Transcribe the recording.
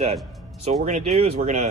So what we're gonna do is we're gonna